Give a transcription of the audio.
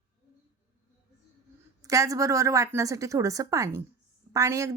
त्याचबरोबर वाटण्यासाठी थोडंसं पाणी. पाणी.